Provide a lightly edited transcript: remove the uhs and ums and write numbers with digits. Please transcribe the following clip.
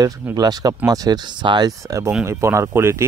Glass cup মাছের size এবং এই পোনার কোয়ালিটি।